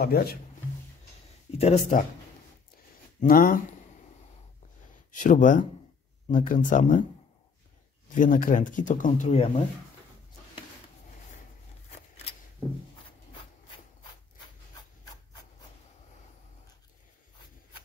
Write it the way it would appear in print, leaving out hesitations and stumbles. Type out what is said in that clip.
I teraz tak, na śrubę nakręcamy dwie nakrętki, to kontrujemy.